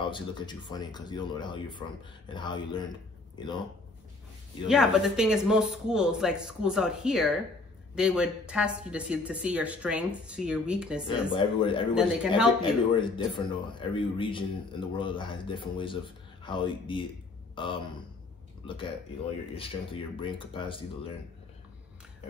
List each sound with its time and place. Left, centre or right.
0.0 s speech: centre
4.6 s a woman's voice: centre
11.1 s speech: centre
11.9 s a woman's voice: centre
12.6 s speech: centre
19.5 s speech: centre